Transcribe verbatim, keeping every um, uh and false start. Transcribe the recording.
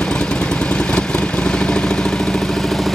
(no speech)